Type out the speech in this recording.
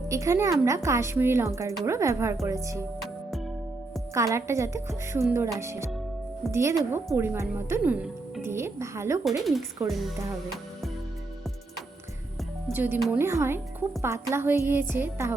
এখানে আমরা কাশ্মীরি লঙ্কার গুঁড়ো ব্যবহার করেছি, কালারটা যাতে খুব সুন্দর আসে। দিয়ে দেব পরিমাণ মতো নুন। দিয়ে ভালো করে মিক্স করে নিতে হবে। যদি মনে হয় খুব পাতলা হয়ে গিয়েছে, তাহলে।